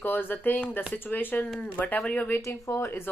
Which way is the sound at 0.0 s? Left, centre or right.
Left.